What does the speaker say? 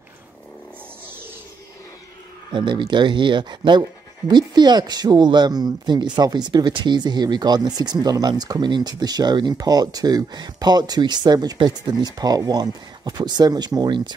And there we go here. Now, with the actual thing itself, it's a bit of a teaser here regarding the $6 Million Man's coming into the show. And in part two is so much better than this part one. I've put so much more into